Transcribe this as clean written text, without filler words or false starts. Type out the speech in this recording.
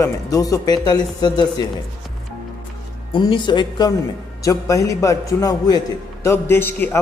में 245 सदस्य हैं। 1951 में जब पहली बार चुनाव हुए थे तब देश की।